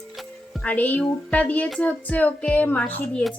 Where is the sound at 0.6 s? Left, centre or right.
Left.